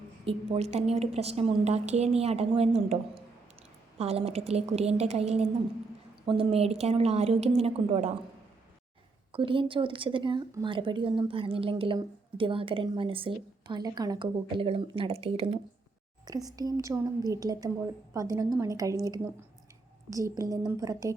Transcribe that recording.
ഇപ്പോൾ തന്നെ ഒരു പ്രശ്നമുണ്ടാക്കിയേ നീ അടങ്ങൂ എന്നുണ്ടോ? പാലമറ്റത്തിലെ കുര്യന്റെ കയ്യിൽ നിന്നും ഒന്ന് മേടിക്കാനുള്ള ആരോഗ്യം നിനക്കുണ്ടോടാ? കുര്യൻ ചോദിച്ചതിന് മറുപടിയൊന്നും പറഞ്ഞില്ലെങ്കിലും ദിവാകരൻ മനസ്സിൽ പല കണക്കുകൂട്ടലുകളും നടത്തിയിരുന്നു. ക്രിസ്റ്റിയും ജോണും വീട്ടിലെത്തുമ്പോൾ 11 മണി കഴിഞ്ഞിരുന്നു. ജീപ്പിൽ നിന്നും പുറത്തേക്ക്.